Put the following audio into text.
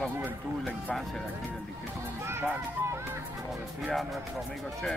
La juventud y la infancia de aquí del distrito municipal. Como decía nuestro amigo Che,